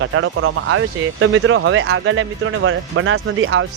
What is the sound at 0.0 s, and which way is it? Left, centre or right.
Speech, right.